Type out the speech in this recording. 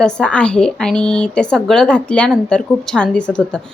तसं आहे आणि ते सगळं घातल्यानंतर खूप छान दिसत होतं.